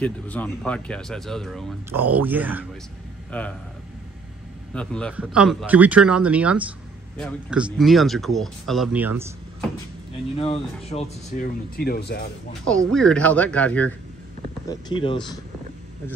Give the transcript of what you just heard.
Kid that was on the podcast, that's other Owen. Oh, yeah. But anyways, nothing left but the Bud Light. Can we turn on the neons? Yeah, we can. Because neons are cool. I love neons. And you know that Schultz is here when the Tito's out at 1 o'clock. Oh, weird how that got here. That Tito's. I just